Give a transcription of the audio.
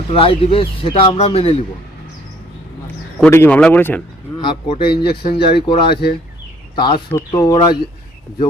রায় দিবে সেটা আমরা মেনে নিব। কোর্টে কি মামলা করেছেন? হ্যাঁ, কোর্টে ইঞ্জেকশন জারি করা আছে, তা সত্ত্বেও ওরা।